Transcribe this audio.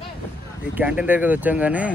ఈ క్యాంటీన్ దగ్గర వచ్చాం కానీ.